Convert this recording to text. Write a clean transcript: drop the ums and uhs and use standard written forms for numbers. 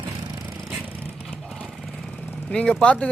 நீங்கள் பார்த்து.